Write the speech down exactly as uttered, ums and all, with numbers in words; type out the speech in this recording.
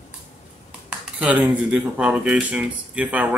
cuttings and different propagations. If I